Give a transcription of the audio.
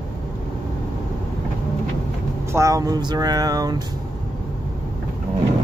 Plow moves around.